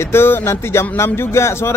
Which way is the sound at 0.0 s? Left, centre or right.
Left.